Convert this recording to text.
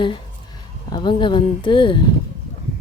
அவங்க வந்து.